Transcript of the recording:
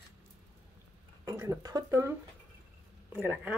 I'm going to put them, I'm going to add